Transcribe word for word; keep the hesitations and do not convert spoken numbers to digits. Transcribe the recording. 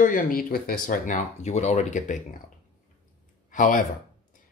Your meat with this right now, you would already get bacon out. However,